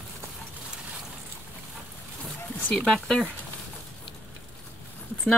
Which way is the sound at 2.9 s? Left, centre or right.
Centre.